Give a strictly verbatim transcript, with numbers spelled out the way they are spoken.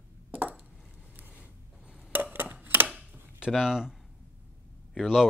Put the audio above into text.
Ta-da! Your lower.